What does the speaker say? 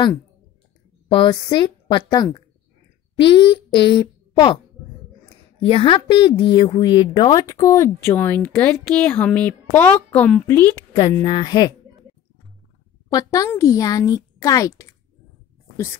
प से पतंग, PA प। यहाँ पे दिए हुए डॉट को ज्वाइन करके हमें प कंप्लीट करना है। पतंग यानी काइट।